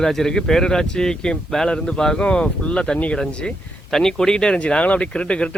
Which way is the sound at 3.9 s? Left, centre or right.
Centre.